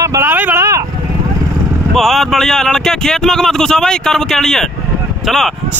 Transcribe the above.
बड़ा भाई बड़ा, बहुत बढ़िया लड़के, खेत में मत घुसो भाई, कर्व के लिए। चलो।